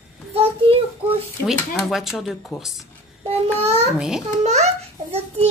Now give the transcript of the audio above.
Voiture course. Oui, en voiture de course. Maman. Oui. Maman.